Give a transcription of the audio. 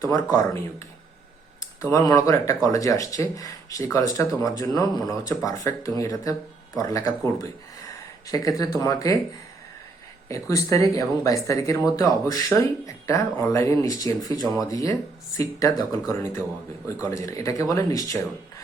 তোমার করণীয় কি? তোমার মনে করো একটা কলেজে আসছে, সেই কলেজটা তোমার জন্য মনে হচ্ছে পারফেক্ট, তুমি এটাতে পড়ালেখা করবে। সেক্ষেত্রে তোমাকে 21 তারিখ এবং 22 তারিখের মধ্যে অবশ্যই একটা অনলাইনে নিশ্চয়ন ফি জমা দিয়ে সিটটা দখল করে নিতে হবে ওই কলেজের। এটাকে বলে নিশ্চয়ন।